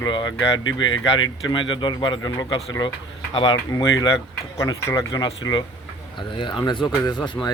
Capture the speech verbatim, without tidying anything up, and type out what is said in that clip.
গা- ডিবি গাড়ির মধ্যে দশ বারো জন লোক আসছিল, আবার মহিলা কনস্টেবল একজন আসছিল। আর এ আপনার চোখে যে চশমা।